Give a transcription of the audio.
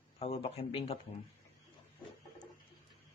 Power Box Camping ครับผม